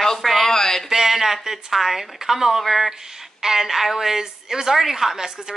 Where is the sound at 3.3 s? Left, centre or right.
Centre.